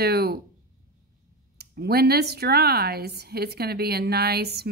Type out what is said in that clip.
So when this dries, it's going to be a nice